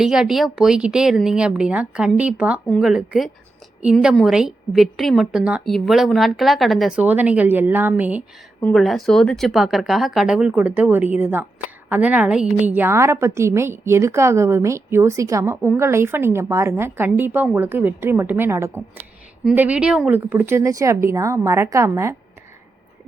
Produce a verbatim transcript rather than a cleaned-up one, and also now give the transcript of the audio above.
வழிகாட்டியாக போய்கிட்டே இருந்தீங்க அப்படின்னா கண்டிப்பாக உங்களுக்கு இந்த முறை வெற்றி மட்டும்தான். இவ்வளவு நாட்களாக கடந்த சோதனைகள் எல்லாமே உங்களை சோதித்து பார்க்கறக்காக கடவுள் கொடுத்த ஒரு இதுதான். அதனால் இனி யாரை பற்றியுமே எதுக்காகவுமே யோசிக்காமல் உங்கள் லைஃப்பை நீங்கள் பாருங்கள். கண்டிப்பாக உங்களுக்கு வெற்றி மட்டுமே நடக்கும். இந்த வீடியோ உங்களுக்கு பிடிச்சிருந்துச்சு அப்படின்னா மறக்காமல்.